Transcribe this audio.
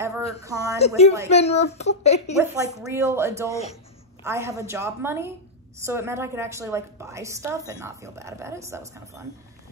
Ever con with You've been replaced. With like real adult, I have a job money. So it meant I could actually like buy stuff and not feel bad about it. So that was kind of fun.